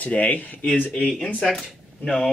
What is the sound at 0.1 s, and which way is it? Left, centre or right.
Speech, left.